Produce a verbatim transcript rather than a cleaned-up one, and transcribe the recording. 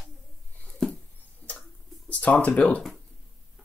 It's time to build.